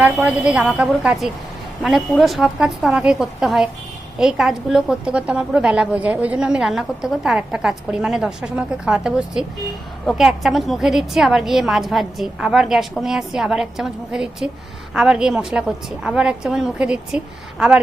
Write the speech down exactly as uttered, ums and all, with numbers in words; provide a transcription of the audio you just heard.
তারপরে যদি জামা কাপড় কাচি, মানে পুরো সব কাজ তো আমাকেই করতে হয়। এই কাজগুলো করতে করতে আমার পুরো বেলা বয়ে যায়। ওই জন্য আমি রান্না করতে করতে আর একটা কাজ করি, মানে দশটার সময় ওকে খাওয়াতে বসছি, ওকে এক চামচ মুখে দিচ্ছি, আবার গিয়ে মাছ ভাজছি, আবার গ্যাস কমিয়ে আসছি, আবার এক চামচ মুখে দিচ্ছি, আবার গিয়ে মশলা করছি, আবার এক চামচ মুখে দিচ্ছি, আবার।